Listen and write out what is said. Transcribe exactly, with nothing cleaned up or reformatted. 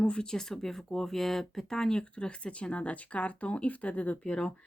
Mówicie sobie w głowie pytanie, które chcecie nadać kartą, i wtedy dopiero.